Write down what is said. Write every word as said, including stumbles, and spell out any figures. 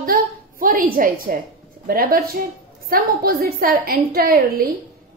ફરી જાય છે, બરાબર છે? Some opposites are entirely.